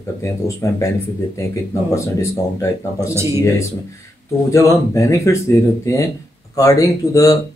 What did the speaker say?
करते हैं तो उसमें हम बेनिफिट देते हैं कि इतना परसेंट डिस्काउंट है, इतना परसेंट ये है इसमें। तो जब हम बेनिफिट्स दे रहे होते हैं, according to the